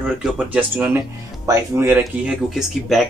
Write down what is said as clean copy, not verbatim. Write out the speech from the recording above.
Work के ऊपर just उन्होंने पाइपिंग वगैरह की है, क्योंकि इसकी बैक।